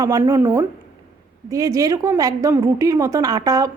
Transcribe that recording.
সামান্য নুন দিয়ে যেরকম একদম রুটির মতন আটা।